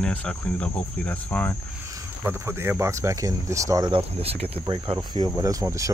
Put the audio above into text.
This I cleaned it up. Hopefully that's fine. About to put the airbox back in. This started up just to get the brake pedal feel, but I just wanted to show.